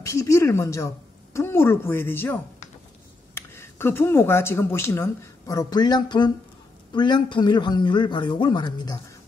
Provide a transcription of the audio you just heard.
PB를 먼저 분모를 구해야 되죠. 그 분모가 지금 보시는 바로 불량품일 확률을 바로 요걸 말합니다.